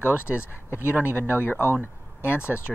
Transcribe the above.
Ghost is if you don't even know your own ancestors.